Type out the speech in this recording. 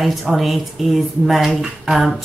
On it is May.